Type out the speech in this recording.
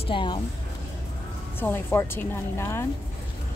Down. It's only $14.99.